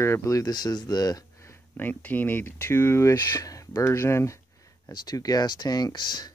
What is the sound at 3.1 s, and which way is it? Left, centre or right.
Speech, left.